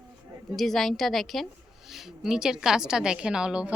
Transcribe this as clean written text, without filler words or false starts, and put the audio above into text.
ডিজাইনটা দেখেন, নিচের কাজটা দেখেন অল ওভার।